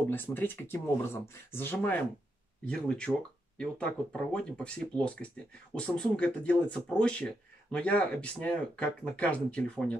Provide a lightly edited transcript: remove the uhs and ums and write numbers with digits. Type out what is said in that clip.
Смотрите, каким образом. Зажимаем ярлычок и вот так вот проводим по всей плоскости. У Samsung это делается проще, но я объясняю, как на каждом телефоне.